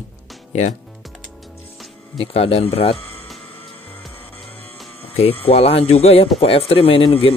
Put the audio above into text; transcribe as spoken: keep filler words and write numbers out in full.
Ya. Ini keadaan berat. Oke, kewalahan juga ya Poco F tiga mainin game.